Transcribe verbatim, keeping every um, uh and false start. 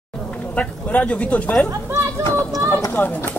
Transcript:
Tak, Ráďo, vytoč ven a potáhni.